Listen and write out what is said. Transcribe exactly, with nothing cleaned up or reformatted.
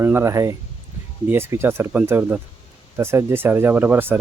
बोलणार आहे D S पीच्या सरपंचाविरोधात. तसेच जे सर्जाबरोबर सर.